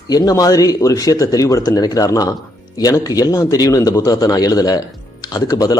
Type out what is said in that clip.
என்ன மாதிரி ஒரு விஷயத்தை தெளிவுபடுத்த நினைக்கிறாருன்னா, எனக்கு எல்லாம் தெரியும்னு இந்த புத்தகத்தை நான் எழுதலை, அதுக்கு பதிலாக.